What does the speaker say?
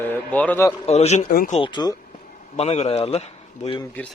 Bu arada aracın ön koltuğu bana göre ayarlı. Boyum.